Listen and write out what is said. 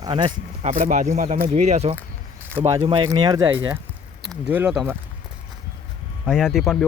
અને આપણે બાજુમાં તમે જોઈ રહ્યા છો તો બાજુમાં એક નહેર જાય છે, જોઈ લો તમે. અહીંયાથી પણ.